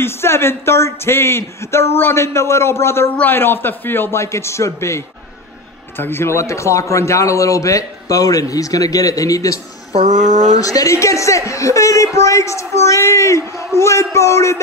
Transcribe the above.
37-13. They're running the little brother right off the field like it should be. Kentucky's going to let the clock run down a little bit. Bowden, he's going to get it. They need this first, and he gets it, and he breaks free. Lynn Bowden.